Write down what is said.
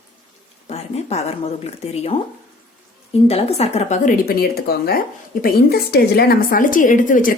பாருங்க, வரும்போது உங்களுக்கு தெரியும். இந்த அளவுக்கு சர்க்கரை பாகு ரெடி பண்ணி எடுத்துக்கோங்க. இப்போ இந்த ஸ்டேஜில் நம்ம சளிச்சு எடுத்து வச்சிருக்க.